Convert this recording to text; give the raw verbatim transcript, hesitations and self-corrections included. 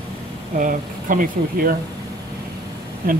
uh, coming through here. And